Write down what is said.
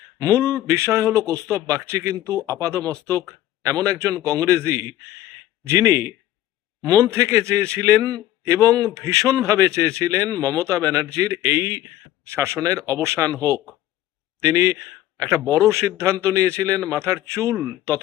মূল বিষয় হলো, কৌস্তভ বাগচী কিন্তু আপাদমস্তক এমন একজন কংগ্রেসি যিনি মন থেকে চেয়েছিলেন এবং ভীষণভাবে চেয়েছিলেন মমতা ব্যানার্জির এই শাসনের অবসান হোক। তিনি একটা বড় সিদ্ধান্ত নিয়েছিলেন, মাথার চুল তত।